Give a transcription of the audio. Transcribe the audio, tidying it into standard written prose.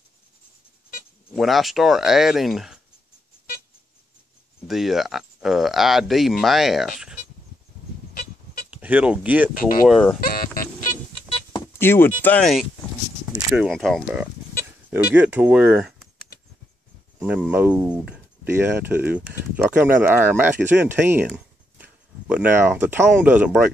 When I start adding the ID mask, it'll get to where you would think, let me show you what I'm talking about. It'll get to where I'm in mode DI2. So I come down to iron mask, it's in 10. But now the tone doesn't break.